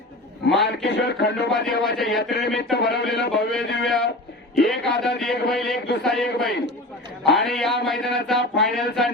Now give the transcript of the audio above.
माणकेश्वर खंडोबा देवाच्या यात्रेनिमित्त भरवलेलं भव्य दिव्य एक आदत एक बैल, एक दुसरा एक बैल आणि या मैदानाचा फायनलचा.